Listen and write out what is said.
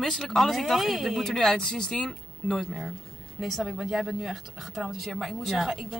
Misselijk, alles. Ik dacht, dit moet er nu uit. Sindsdien nooit meer. Nee, snap ik, want jij bent nu echt getraumatiseerd. Maar ik moet zeggen, ik ben